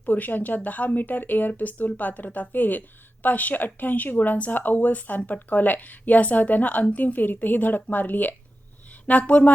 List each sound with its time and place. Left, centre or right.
0.0 s speech: left